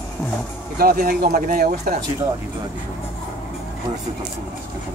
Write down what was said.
¿Y todo lo hacéis aquí con maquinaria vuestra? Sí, todo aquí, todo aquí. Bueno, excepto alfombras. Que